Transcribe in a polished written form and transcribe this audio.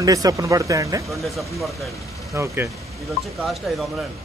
2 చొప్పున పడతాయండి. 2 చొప్పున పడతాయండి. ఓకే. ఇది వచ్చి కాస్ట్ 500 అండి.